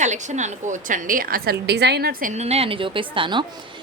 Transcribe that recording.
Collection అనుకోవచ్చండి. అసలు designers ఎన్ని ఉన్నాయని చూపిస్తాను.